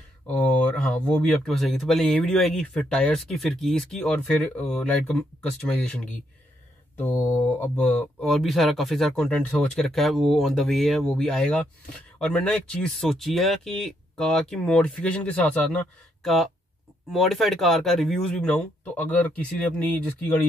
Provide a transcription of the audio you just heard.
और हाँ वो भी आपके पास आएगी। तो पहले ये वीडियो आएगी, फिर टायर्स की, फिर कीज़ की, और फिर लाइट कस्टमाइजेशन की। तो अब और भी सारा काफ़ी सारा कंटेंट सोच के रखा है, वो on the way है, वो भी आएगा। और मैंने एक चीज़ सोची है कि कार की मॉडिफिकेशन के साथ साथ ना का मॉडिफाइड कार का रिव्यूज़ भी बनाऊँ। तो अगर किसी ने अपनी जिसकी गाड़ी